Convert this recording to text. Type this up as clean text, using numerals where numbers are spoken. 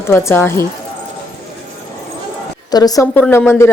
महत्त्वाचा आहे. तर संपूर्ण मंदिर.